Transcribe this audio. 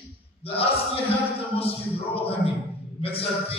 Dhe asnjëherë të mos hidhrohemi me caktimin.